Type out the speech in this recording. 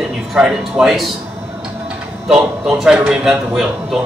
And you've tried it twice, don't try to reinvent the wheel. Don't.